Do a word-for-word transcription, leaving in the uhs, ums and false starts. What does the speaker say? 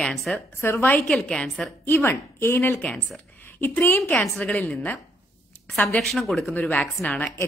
Cancer, cervical cancer, even anal cancer, ഇത്രയും ക്യാൻസറുകളിൽ നിന്ന് സംരക്ഷണം കൊടുക്കുന്ന ഒരു വാക്സിനാണ്.